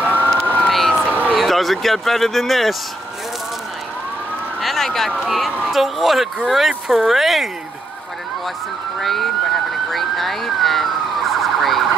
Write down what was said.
Amazing. Beautiful. Doesn't get better than this. Beautiful night. And I got candy. So what a great parade. What an awesome parade. We're having a great night, and this is great.